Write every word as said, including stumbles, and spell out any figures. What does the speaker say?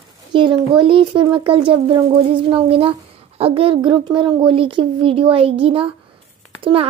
ये रंगोली। फिर मैं कल जब रंगोलीज बनाऊंगी ना, अगर ग्रुप में रंगोली की वीडियो आएगी ना तो मैं।